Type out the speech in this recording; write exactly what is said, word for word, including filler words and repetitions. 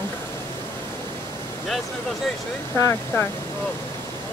Ja jestem najważniejszy? Tak, tak. No.